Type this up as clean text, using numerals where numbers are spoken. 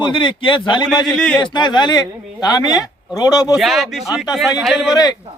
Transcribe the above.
दिली, केस झाली पाहिजे. केस नाही झाली तर आम्ही रोडवर बसू. आता सांगितलेलं बरं आहे.